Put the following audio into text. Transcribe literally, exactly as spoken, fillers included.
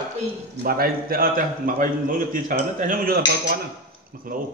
បាត់ឯងតែអត់តែមកវិញនោះវាទាច្រើនតែខ្ញុំយកតែប្រាំពីរពាន់ហ្នឹងមួយគីឡូ។